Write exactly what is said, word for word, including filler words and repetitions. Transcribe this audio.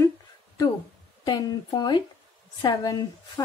Two ten point seven five.